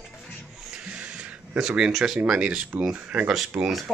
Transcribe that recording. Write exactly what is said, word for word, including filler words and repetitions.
This will be interesting. You might need a spoon. I ain't got a spoon.